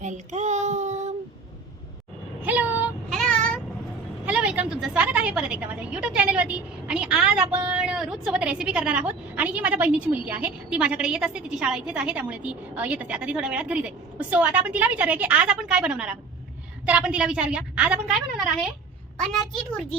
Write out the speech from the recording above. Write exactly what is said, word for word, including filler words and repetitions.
Welcome. Hello. Hello. Hello, welcome. तुमचं स्वागत आहे परत एकदा माझ्या युट्यूब चॅनलवरती. आणि आज आपण रुथ सोबत रेसिपी करणार आहोत आणि ही माझ्या बहिणीची मुलगी आहे. ती माझ्याकडे येत असते, तिची शाळा इथेच आहे, त्यामुळे ती अ, येत असते. आता ती थोड्या वेळात घरी जाईल. सो आता आपण तिला विचारूया की आज आपण काय बनवणार आहोत. तर आपण तिला विचारूया, आज आपण काय बनवणार आहे? पनीरची भुर्जी.